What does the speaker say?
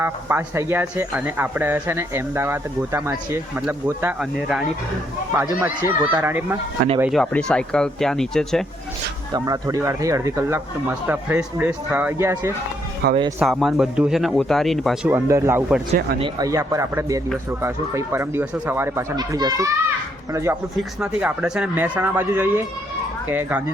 Pass થઈ ગયા છે અને આપણે છે ને અમદાવાદ ગોતામાં છીએ, મતલબ ગોતા અને રાણીપ બાજુમાં જ છીએ, ગોતા રાણીપમાં. અને ભાઈ, જો આપણી સાયકલ ત્યાં નીચે છે. તો હમણાં થોડી વાર થઈ, અડધી કલાક, તો મસ્ત ફ્રેશ બ્રેશ થઈ ગયા છે. હવે સામાન બધું છે ને ઉતારીને પાછું અંદર લાવવું પડશે અને અહીંયા પર આપણે 2 દિવસ રોકાશું, પછી પરમ દિવસે સવારે પાછા નીકળી જશું. પણ હજુ આપણું ફિક્સ નથી કે આપણે છે ને મહેસાણા બાજુ જઈએ કે ગાંધી.